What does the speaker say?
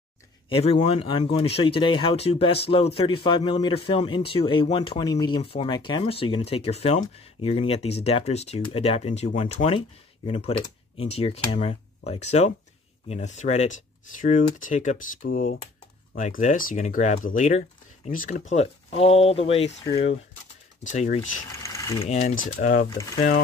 Hey everyone, I'm going to show you today how to best load 35mm film into a 120 medium format camera. So you're going to take your film, you're going to get these adapters to adapt into 120. You're going to put it into your camera like so. You're going to thread it through the take-up spool like this. You're going to grab the leader and you're just going to pull it all the way through until you reach the end of the film.